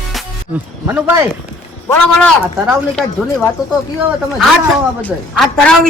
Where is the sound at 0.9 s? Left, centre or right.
Centre.